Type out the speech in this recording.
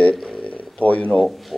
灯油の。